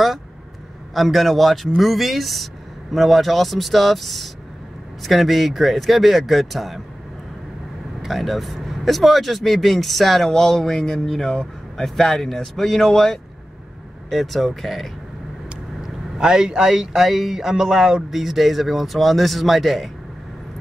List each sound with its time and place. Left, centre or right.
0.9 s speech: centre
8.0 s speech: centre
15.8 s speech: centre